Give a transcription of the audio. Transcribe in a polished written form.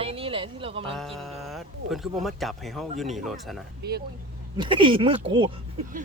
นี่แหละที่เรากำลังกินอยู่ เพิ่นคือบ่มาจับให้เฮาอยู่นี่โลดซะนะ นี่มือกู